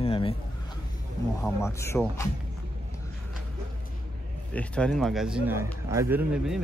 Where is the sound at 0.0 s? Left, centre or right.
Centre.